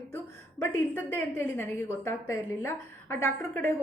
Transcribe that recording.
ಇತ್ತು. ಬಟ್ ಇಂಥದ್ದೇ ಅಂತೇಳಿ ನನಗೆ ಗೊತ್ತಾಗ್ತಾ ಇರಲಿಲ್ಲ. ಆ ಡಾಕ್ಟ್ರ್ ಕಡೆ.